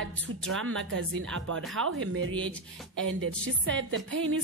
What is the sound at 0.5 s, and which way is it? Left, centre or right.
Music, right.